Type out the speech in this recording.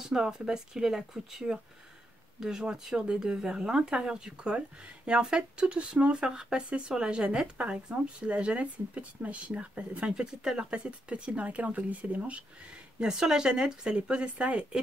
D'avoir fait basculer la couture de jointure des deux vers l'intérieur du col. Et en fait, tout doucement, faire repasser sur la Jeannette, par exemple. La Jeannette, c'est une petite machine à repasser, enfin une petite table à repasser toute petite dans laquelle on peut glisser des manches. Bien sur la Jeannette, vous allez poser ça et